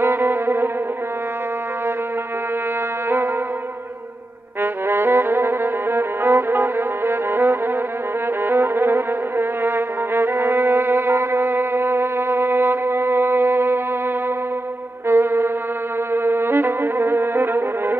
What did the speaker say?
(no speech)